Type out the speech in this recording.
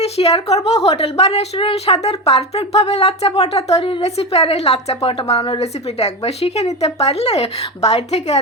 Share করব hotel বা restaurant স্বাদের পারফেক্টভাবে লাচ্চা পরোটা তৈরির রেসিপি। আর এই লাচ্চা পরোটা বানানোর রেসিপিটা একবার শিখে নিতে পারলে বাইরে থেকে।